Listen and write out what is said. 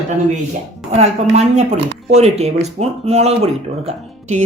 അങ്ങ് വേവിക്കാം. ഒരല്പം മഞ്ഞപ്പൊടി, 1 ടേബിൾ സ്പൂൺ മുളക് പൊടി ഇട്ട് കൊടുക്കാം.